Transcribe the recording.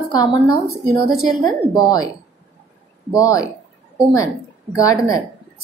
Common nouns, you know the children, boy, boy, woman, gardener.